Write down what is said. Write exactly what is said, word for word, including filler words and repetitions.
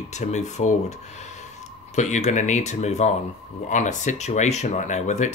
To move forward. But you're gonna need to move on on a situation right now, whether it's